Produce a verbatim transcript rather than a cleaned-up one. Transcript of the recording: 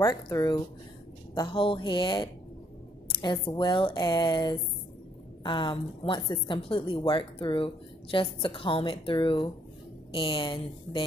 Work through the whole head, as well as um, once it's completely worked through, just to comb it through and then.